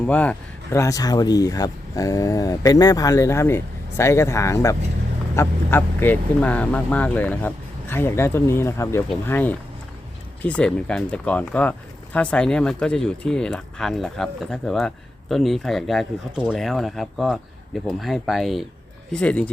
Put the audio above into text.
ว่าราชาวดีครับ เป็นแม่พันธุ์เลยนะครับนี่ไซส์กระถางแบบ อัพเกรดขึ้นมามาก ๆเลยนะครับ ใครอยากได้ต้นนี้นะครับ เดี๋ยวผมให้ พิเศษเหมือนกันแต่ก่อนก็ถ้าไซส์เนี้ยมันก็จะอยู่ที่หลักพันแหละครับ แต่ถ้าเกิดว่าต้นนี้ใครอยากได้คือเขาโตแล้วนะครับ ก็เดี๋ยวผมให้ไปพิเศษจริงๆ